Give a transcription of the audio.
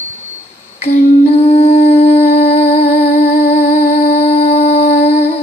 കണ്ണാ.